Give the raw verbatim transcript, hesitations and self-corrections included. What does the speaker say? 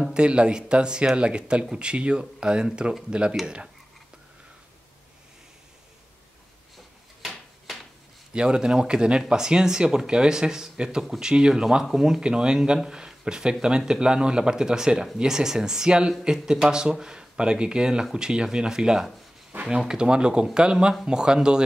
La distancia en la que está el cuchillo adentro de la piedra. Y ahora tenemos que tener paciencia porque a veces estos cuchillos es lo más común que no vengan perfectamente planos en la parte trasera. Y es esencial este paso para que queden las cuchillas bien afiladas. Tenemos que tomarlo con calma, mojando de